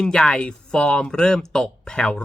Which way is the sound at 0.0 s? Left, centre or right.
Centre.